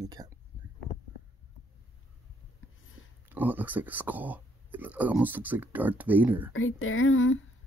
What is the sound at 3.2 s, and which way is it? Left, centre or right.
Speech, centre.